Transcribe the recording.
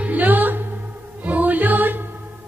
لون ولون.